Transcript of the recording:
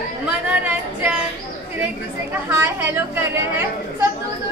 मनोरंजन, फिर एक दूसरे का हाय हेलो कर रहे हैं सब दूर।